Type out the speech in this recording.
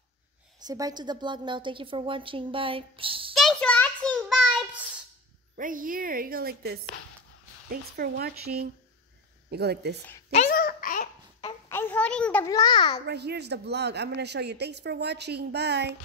Say bye to the vlog now. Thank you for watching. Bye. Thanks for watching. Bye. Right here. You go like this. Thanks for watching. You go like this. I'm holding the vlog. Right here's the vlog. I'm going to show you. Thanks for watching. Bye.